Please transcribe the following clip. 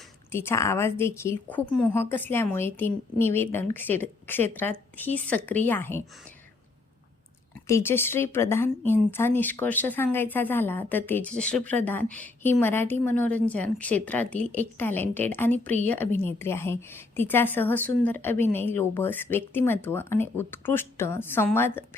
तिचा आवाज देखील खूप मोहक असल्यामुळे ती निवेदन क्षेत्रातही सक्रिय आहे. तेजश्री प्रधान यांचा निष्कर्ष सांगायचा झाला तर तेजश्री प्रधान ही मराठी मनोरंजन क्षेत्रातील एक टॅलेंटेड आणि प्रिय अभिनेत्री आहे. तिचा सहसुंदर अभिनय, लोभस व्यक्तिमत्व आणि उत्कृष्ट संवाद.